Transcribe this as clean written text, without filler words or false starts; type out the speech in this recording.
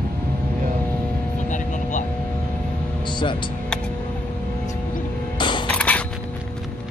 Yeah. Foot not even on the block. Set.